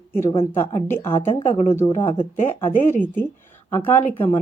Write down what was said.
ಇರುವಂಥ ಅಡ್ಡಿ ಆತಂಕಗಳು ದೂರ ಆಗುತ್ತೆ. ಅದೇ ರೀತಿ ಅಕಾಲಿಕ.